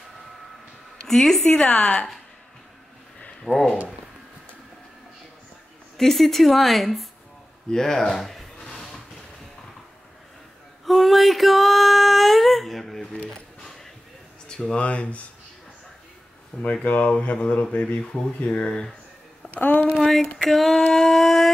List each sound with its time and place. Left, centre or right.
1.0 s speech: centre
1.4 s a woman's voice: left
3.4 s speech: centre
5.9 s speech: centre
7.7 s speech: centre
8.5 s a sound: centre
10.9 s a sound: centre
14.8 s speech: left
16.8 s speech: left
17.1 s speech: left
18.5 s a woman's voice: left
19.5 s speech: left
20.0 s a sound: centre
20.4 s speech: centre